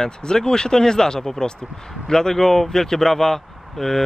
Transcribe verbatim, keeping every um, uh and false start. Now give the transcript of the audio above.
Z reguły się to nie zdarza po prostu. Dlatego wielkie brawa.